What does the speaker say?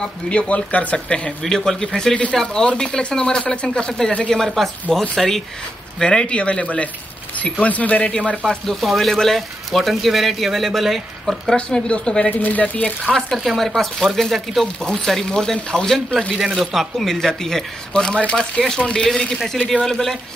आप video call कर सकते हैं। वीडियो कॉल की फैसिलिटी से आप और भी कलेक्शन हमारा सिलेक्शन कर सकते हैं। जैसे कि हमारे पास बहुत सारी वेराइटी अवेलेबल है, सीक्वेंस में वेराइटी हमारे पास दोस्तों अवेलेबल है, कॉटन की वेराइटी अवेलेबल है और क्रश में भी दोस्तों वेराइटी मिल जाती है। खास करके हमारे पास ऑर्गेन्जा की तो बहुत सारी more than 1000 plus design दोस्तों आपको मिल जाती है। और हमारे पास cash on delivery की फैसिलिटी अवेलेबल है।